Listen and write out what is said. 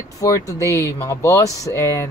For today, mga boss, and